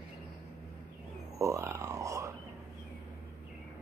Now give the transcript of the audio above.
Wow.